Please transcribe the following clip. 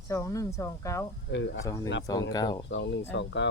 2129 เอออ่ะ 2129 2129.